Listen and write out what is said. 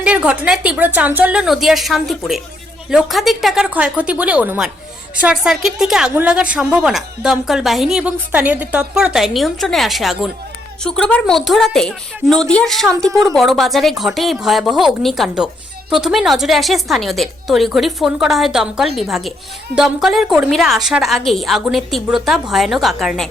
ঘটনায় তীব্র চাঞ্চল্য নদিয়ার শান্তিপুরে। লক্ষাধিক টাকার ক্ষয়ক্ষতি বলে অনুমান। শর্ট সার্কিট থেকে আগুন লাগার সম্ভাবনা। দমকল বাহিনী এবং স্থানীয়দের তৎপরতায় নিয়ন্ত্রণে আসে আগুন। শুক্রবার মধ্যরাতে নদিয়ার শান্তিপুর বড় বাজারে ঘটে এই ভয়াবহ অগ্নিকাণ্ড। প্রথমে নজরে আসে স্থানীয়দের। তড়িঘড়ি ফোন করা হয় দমকল বিভাগে। দমকলের কর্মীরা আসার আগেই আগুনের তীব্রতা ভয়ানক আকার নেয়।